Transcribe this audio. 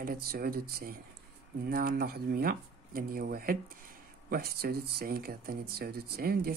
على 99. هنا غناخد 100 لأن هي واحد، واحد في 99 كتعطيني 99، ندير.